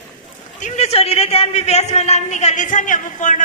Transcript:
तिम्रो छोरीले त एमबिबिएसमा नाम निकालेछ नि, अब पढ्न।